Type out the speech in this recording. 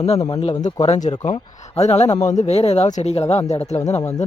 வந்து அந்த மண்ணில் வந்து குறைஞ்சிருக்கும். அதனால நம்ம வந்து வேறு ஏதாவது செடிகளை தான் அந்த இடத்துல வந்து நம்ம வந்து